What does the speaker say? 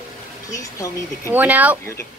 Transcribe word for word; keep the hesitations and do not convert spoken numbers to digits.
Please tell me the condition One out. Of your.